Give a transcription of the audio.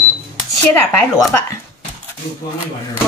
切点白萝卜。